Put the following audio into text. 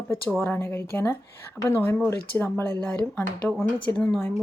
അപ്പോൾ ചോറാണ് കഴിക്കാൻ. അപ്പോൾ നോയമ്പ് മുറിച്ച് നമ്മളെല്ലാവരും എന്നിട്ട് ഒന്നിച്ചിരുന്ന് നോയമ്പ്.